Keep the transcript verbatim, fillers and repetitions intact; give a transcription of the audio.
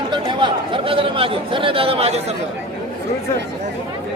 ठेवा सरका जरा मागे सर. नाही दादा, मागे सर.